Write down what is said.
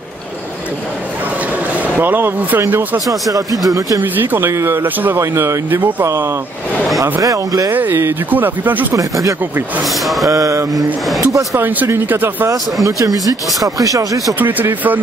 Bon, alors là, on va vous faire une démonstration assez rapide de Nokia Music. On a eu la chance d'avoir une démo par un vrai anglais et du coup on a appris plein de choses qu'on n'avait pas bien compris. Tout passe par une seule et unique interface, Nokia Music, qui sera préchargée sur tous les téléphones.